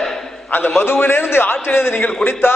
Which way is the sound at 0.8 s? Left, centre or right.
Left.